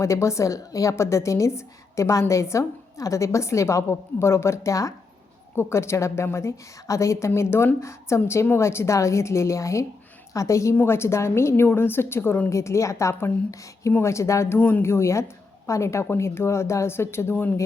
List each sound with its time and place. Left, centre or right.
0.0 s a woman's voice: left